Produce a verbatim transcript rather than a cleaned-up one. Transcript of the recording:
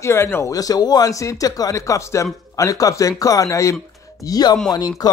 Here now, you say once he take on the cops them, and the cops them corner him, yeah man, in corner.